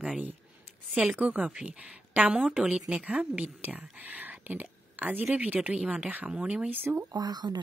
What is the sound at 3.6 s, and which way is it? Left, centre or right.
Speech, right.